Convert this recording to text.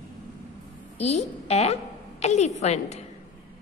E, A, elephant.